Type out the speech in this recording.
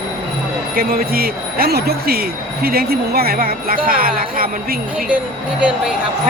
เกมบนเวทีแล้วหมดยกสี่พี่เลี้ยงที่มุมว่าไงบ้างครับราคามันวิ่ง ให้เดินให้เดินไปครับ